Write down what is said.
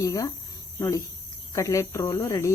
ಈಗ ನೋಡಿ, cutlet roll ready.